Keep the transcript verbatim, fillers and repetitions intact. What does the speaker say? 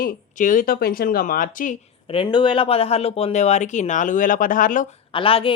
చేయూత పెన్షన్గా మార్చి రెండు వేల పదహారులు పొందేవారికి నాలుగు వేల పదహారులు, అలాగే.